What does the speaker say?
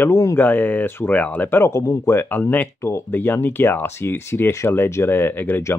Lunga e surreale, però comunque al netto degli anni che ha si riesce a leggere egregiamente.